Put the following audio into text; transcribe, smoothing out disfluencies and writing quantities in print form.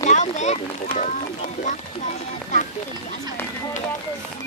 Glaube, er lacht, weil er dachte, die anderen.